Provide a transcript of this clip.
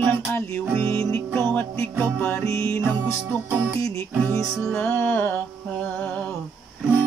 Lang aliwin, ikaw at ikaw pa rin ang gusto kong kinikiss, love.